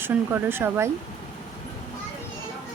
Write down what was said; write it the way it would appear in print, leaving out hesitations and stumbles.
করো সবাই।